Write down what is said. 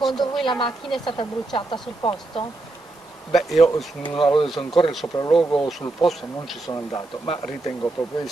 Secondo voi la macchina è stata bruciata sul posto? Beh, io sono ancora il sopralluogo sul posto, non ci sono andato, ma ritengo proprio di